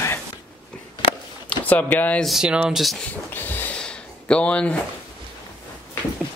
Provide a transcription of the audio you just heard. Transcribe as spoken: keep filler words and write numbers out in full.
What's up, guys? You know, I'm just going.